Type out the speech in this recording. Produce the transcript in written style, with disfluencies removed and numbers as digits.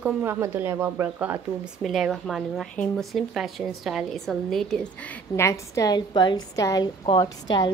Rahmatullahi wa barakatuh. Bismillahirrahmanirrahim. Muslim fashion style is a latest night style, pearl style, coat style.